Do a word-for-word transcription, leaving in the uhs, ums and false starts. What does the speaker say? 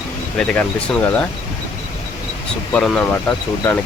ఇక్కడైతే కనిపిస్తుంది కదా, సూపర్ ఉందన్నమాట చూడడానికి.